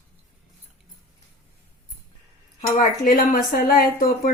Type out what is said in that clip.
हा वाटलेला मसाला आहे तो आपण.